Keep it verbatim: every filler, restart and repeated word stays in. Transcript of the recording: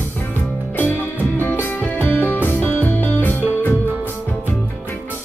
(no speech)